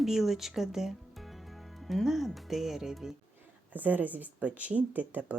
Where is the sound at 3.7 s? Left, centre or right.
Right.